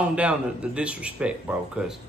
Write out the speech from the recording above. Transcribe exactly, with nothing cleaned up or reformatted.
Down the, the disrespect, bro, because.